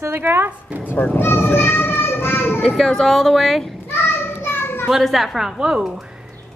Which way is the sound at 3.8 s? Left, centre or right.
Left.